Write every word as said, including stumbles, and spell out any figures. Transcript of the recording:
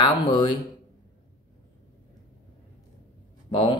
mươi bốn.